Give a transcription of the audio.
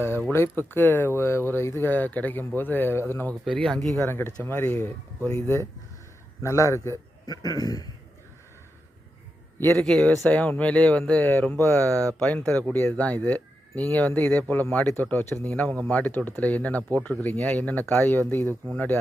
உழைப்புக்கு ஒரு இது கிடைக்கும்போது அது நமக்கு பெரிய அங்கீகாரம் கிடைச்ச மாதிரி ஒரு இது நல்லா இருக்குது. இயற்கை விவசாயம் உண்மையிலேயே வந்து ரொம்ப பயன் தரக்கூடியது தான் இது. நீங்கள் வந்து இதே போல் மாடி தோட்டம் வச்சுருந்தீங்கன்னா உங்கள் மாடி தோட்டத்தில் என்னென்ன போட்டிருக்கிறீங்க, என்னென்ன காய் வந்து இதுக்கு முன்னாடி.